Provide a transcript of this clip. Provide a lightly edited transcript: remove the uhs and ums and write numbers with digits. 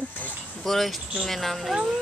बोरो में नाम नहीं है।